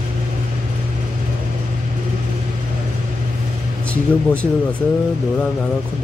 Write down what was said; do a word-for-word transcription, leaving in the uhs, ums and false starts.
지금 보시는 것은 노란 아나콘다.